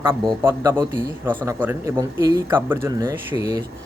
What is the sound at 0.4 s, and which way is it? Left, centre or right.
Speech, centre.